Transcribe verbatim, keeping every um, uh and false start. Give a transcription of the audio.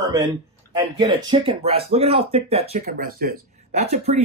And get a chicken breast. Look at how thick that chicken breast is. That's a pretty